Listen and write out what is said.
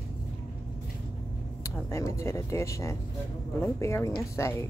A limited edition blueberry and sage.